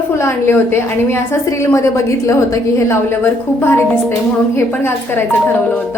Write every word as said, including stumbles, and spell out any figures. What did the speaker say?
फुलं आणले होते आणि मी असंच रीलमध्ये बघितलं होतं की हे लावल्यावर खूप भारी दिसतंय, म्हणून हे पण आज करायचं ठरवलं होतं.